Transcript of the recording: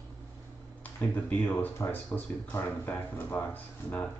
I think the Beetle was probably supposed to be the card on the back of the box, not